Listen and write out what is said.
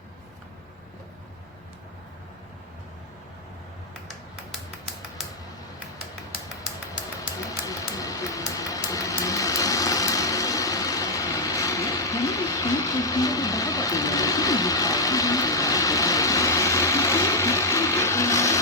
Həmin iş sənət prosesində də daha da öyrənir.